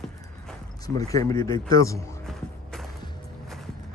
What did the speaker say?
Somebody came and did their thizzle.